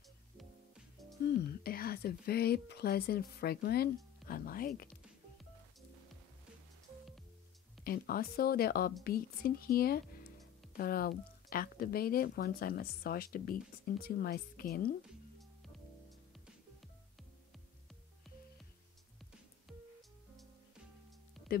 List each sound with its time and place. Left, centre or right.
1.5 s speech: left
7.8 s speech: left